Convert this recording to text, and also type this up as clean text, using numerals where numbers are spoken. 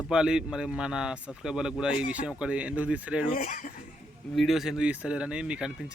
చెప్పాలి మరి మన సబ్స్క్రైబర్లకు కూడా ఈ విషయం ఒకటి, ఎందుకు తీస్తలేడు వీడియోస్, ఎందుకు తీస్తలేరు అని మీకు అనిపించ.